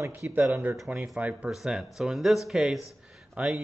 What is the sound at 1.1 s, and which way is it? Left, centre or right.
Speech, right.